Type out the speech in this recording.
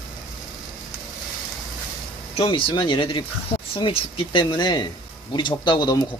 좀 있으면 얘네들이 푹 숨이 죽기 때문에 물이 적다고 너무